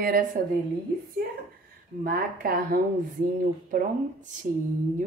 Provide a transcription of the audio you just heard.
Essa delícia, macarrãozinho prontinho.